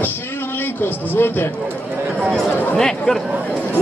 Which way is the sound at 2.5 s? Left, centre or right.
Left.